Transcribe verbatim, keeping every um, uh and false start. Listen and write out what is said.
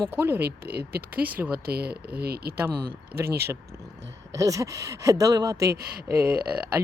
Кольорі підкислювати і там, верніше, доливати.